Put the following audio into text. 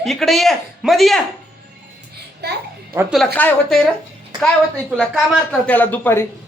इकडे ये, मध्ये ये. अरे तुला काय होतंय रे? काय होतंय तुला? का मारता त्याला दुपारी?